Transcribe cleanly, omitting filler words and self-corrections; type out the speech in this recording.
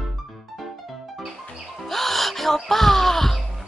还有爸。